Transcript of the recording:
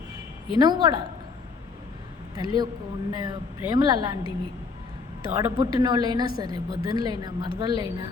వినం కూడా. తల్లి యొక్క ఉన్న ప్రేమలు అలాంటివి. తోడపుట్టినోళ్ళైనా సరే, వదినలైనా మరదళ్ళైనా.